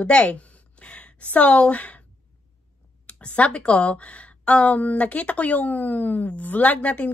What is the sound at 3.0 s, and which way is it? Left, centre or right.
A woman's voice, centre.